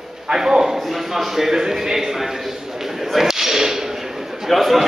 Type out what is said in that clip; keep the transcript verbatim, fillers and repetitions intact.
Heiko, wir sind die Nächsten. Ja, so.